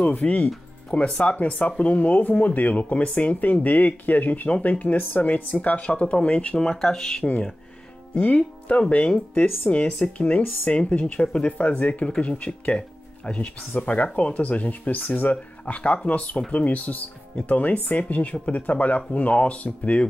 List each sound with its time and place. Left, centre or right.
0.0 s speech: left
0.8 s speech: left
6.6 s speech: centre
7.2 s speech: left
9.3 s speech: left
9.7 s speech: left
15.6 s speech: left
16.6 s speech: left